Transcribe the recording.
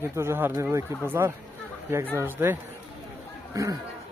Дуже гарний великий базар, як завжди.